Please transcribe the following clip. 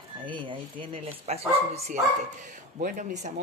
Ahí tiene el espacio suficiente. Bueno, mis amores.